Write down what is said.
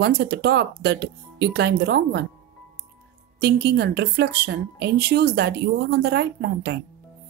Once at the top that you climb the wrong one. Thinking and reflection ensures that you are on the right mountain.